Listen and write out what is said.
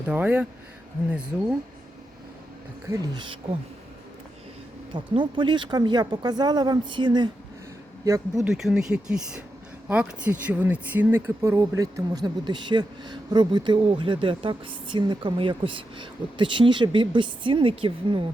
Виглядає внизу таке ліжко. Так, ну по ліжкам я показала вам ціни. Як будуть у них якісь акції, чи вони цінники пороблять, то можна буде ще робити огляди. А так з цінниками якось, от, точніше, без цінників, ну,